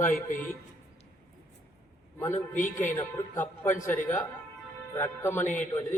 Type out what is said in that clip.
అయిపోయి మనం వీక్ అయినప్పుడు తప్పనిసరిగా రక్తం అనేటువంటిది.